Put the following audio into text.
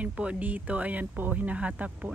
Po dito, ayan po, hinahatak po.